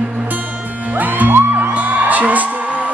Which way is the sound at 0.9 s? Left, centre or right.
Right.